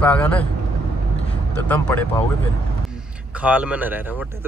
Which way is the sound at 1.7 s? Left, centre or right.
Centre.